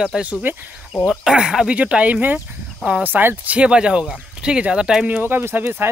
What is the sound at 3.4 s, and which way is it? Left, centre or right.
Speech, right.